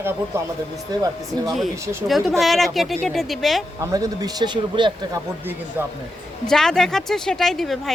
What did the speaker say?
কাপড় তো আমাদের বুঝতেই পারতেছি না, আমরা বিশ্বাসের উপরে কিন্তু একটা যেহেতু ভাইয়ারা কেটে কেটে কাপড় দিই না। দিবে, আমরা কিন্তু বিশ্বাসের উপরে একটা কাপড় দিয়ে কিন্তু আপনি যা দেখাচ্ছে সেটাই দিবে।